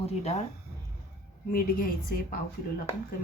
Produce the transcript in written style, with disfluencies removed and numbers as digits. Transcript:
मोहरी डाळ, मीठ घ्यायचे पाव किलोला पण कमी.